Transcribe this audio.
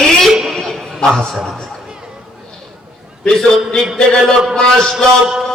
আহসানি তাকওয়িম। পিছন দিক থেকে লোক আসলো।